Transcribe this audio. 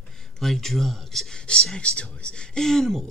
Like drugs, sex toys, animals.